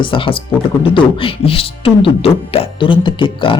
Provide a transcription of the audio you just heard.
ಸಹ ಸ್ಫೋಟಗೊಂಡಿದ್ದು ಇಷ್ಟೊಂದು ದೊಡ್ಡ ದುರಂತಕ್ಕೆ ಕಾರಣ.